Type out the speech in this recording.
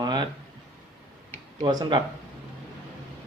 ตัวสำหรับ